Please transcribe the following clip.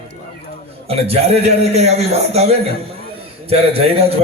અને જ્યારે જ્યારે કંઈ આવી વાત આવે ને ત્યારે જયરાજભાઈ.